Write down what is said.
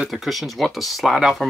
The cushions want to slide out from